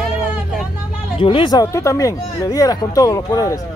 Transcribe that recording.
Yulisa, tú también le dieras con todos los poderes.